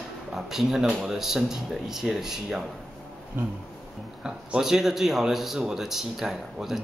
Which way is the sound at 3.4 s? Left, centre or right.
Right.